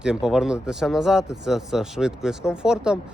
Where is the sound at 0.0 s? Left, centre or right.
Centre.